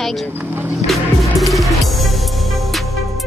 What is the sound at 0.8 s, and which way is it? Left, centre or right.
Music, centre.